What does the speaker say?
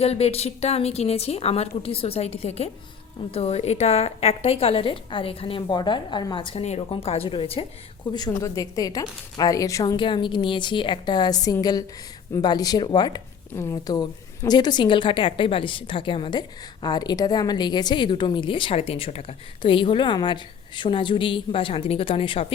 বেডশিটটা আমি কিনেছি আমার কুটির সোসাইটি থেকে। তো এটা একটাই কালারের, আর এখানে বর্ডার আর মাঝখানে এরকম কাজ রয়েছে, খুবই সুন্দর দেখতে এটা। আর এর সঙ্গে আমি নিয়েছি একটা সিঙ্গেল বালিশের ওয়ার্ড। তো যেহেতু সিঙ্গেল খাটে একটাই বালিশ থাকে আমাদের, আর এটাতে আমার লেগেছে এই দুটো মিলিয়ে 350 টাকা। তো এই হলো আমার সোনাঝুরি বা শান্তিনিকেতনের শপিং।